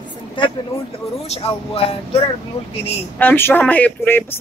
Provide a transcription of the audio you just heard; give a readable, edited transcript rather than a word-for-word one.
سنتات بنقول قروش أو دولار بنقول جنيه. أنا مش فاهمه هي بتقول إيه بس.